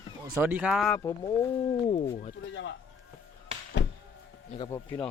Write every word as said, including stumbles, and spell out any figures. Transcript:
สวัสดีครับผมโอ้ นี่ครับผมพี่น้อง。